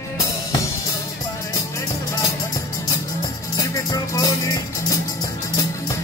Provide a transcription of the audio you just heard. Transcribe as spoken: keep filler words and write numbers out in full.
You can company.